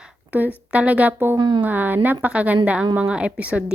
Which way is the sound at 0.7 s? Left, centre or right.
Right.